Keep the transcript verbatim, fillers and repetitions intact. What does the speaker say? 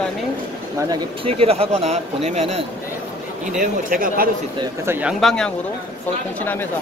사람이 만약에 필기를 하거나 보내면은 이 내용을 제가 받을 수 있어요. 그래서 양방향으로 서로 통신하면서.